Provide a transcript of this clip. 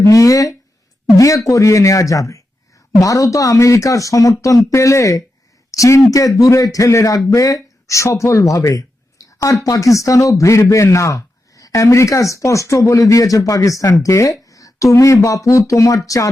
নিয়ে দিয়ে করিয়ে নেওয়া যাবে। ভারত ও আমেরিকার সমর্থন পেলে চীনকে দূরে ঠেলে রাখবে সফলভাবে, আর পাকিস্তানও ভিড়বে না। আমেরিকা স্পষ্ট বলে দিয়েছে পাকিস্তানকে, তুমি বাপু তোমার